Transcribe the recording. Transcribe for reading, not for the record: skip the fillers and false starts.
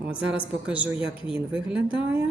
От зараз покажу, як він виглядає.